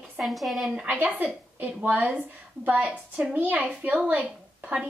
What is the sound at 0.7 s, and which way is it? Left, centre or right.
A woman's voice, centre.